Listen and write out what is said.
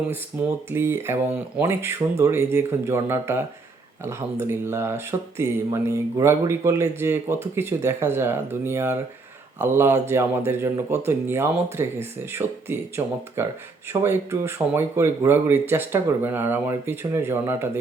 Smoothly এবং অনেক সুন্দর। এই যে এখন ঝর্ণাটা, আলহামদুলিল্লাহ, সত্যি মানে ঘোরাঘুরি করলে যে কত কিছু দেখা যায় দুনিয়ার, আল্লাহ যে আমাদের জন্য কত নিয়ামত রেখেছে, সত্যি চমৎকার। সবাই একটু সময় করে ঘোরাঘুরির চেষ্টা করবেন। আর আমার পিছনের ঝর্ণাটা।